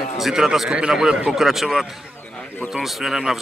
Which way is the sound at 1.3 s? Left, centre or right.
Centre.